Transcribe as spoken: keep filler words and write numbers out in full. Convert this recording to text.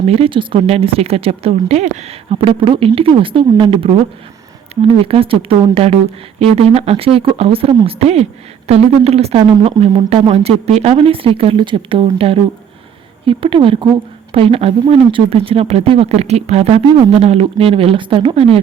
మీరే చూసుకోండి అని శ్రీకర్ చెప్తూ ఉంటే, అప్పుడప్పుడు ఇంటికి వస్తూ ఉండండి బ్రో అని వికాస్ చెప్తూ ఉంటాడు. ఏదైనా అక్షయ్కు అవసరం వస్తే తల్లిదండ్రుల స్థానంలో మేము ఉంటాము అని చెప్పి అవని శ్రీకర్లు చెప్తూ ఉంటారు. ఇప్పటి వరకు పైన అభిమానం చూపించిన ప్రతి ఒక్కరికి పాదాభివందనాలు, నేను వెళ్ళొస్తాను అని.